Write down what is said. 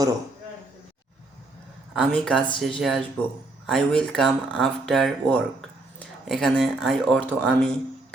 করো। আমি কাজ শেষে আসব। I will come after work. এখানে আই অর্থ আমি।